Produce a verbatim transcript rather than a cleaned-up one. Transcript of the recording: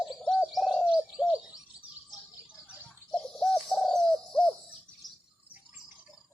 (no speech)